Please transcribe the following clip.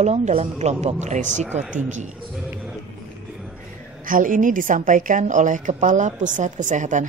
Tergolong dalam kelompok resiko tinggi. Hal ini disampaikan oleh Kepala Pusat Kesehatan.